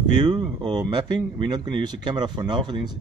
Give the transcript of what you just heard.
View or mapping. We're not going to use a camera for now for the